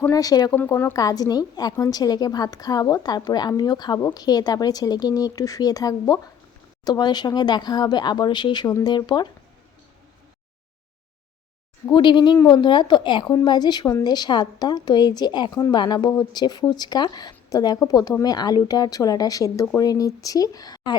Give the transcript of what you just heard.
এখন আর সেরকম কোনো কাজ নেই। এখন ছেলেকে ভাত খাওয়াবো, তারপরে আমিও খাবো, খেয়ে তারপরে ছেলেকে নিয়ে একটু শুয়ে থাকবো। তোমাদের সঙ্গে দেখা হবে আবারও সেই সন্ধ্যের পর। গুড ইভিনিং বন্ধুরা। তো এখন বাজে সন্ধ্যে 7টা। তো এই যে এখন বানাবো হচ্ছে ফুচকা। তো দেখো প্রথমে আলুটা আর ছোলাটা সেদ্ধ করে নিচ্ছি। আর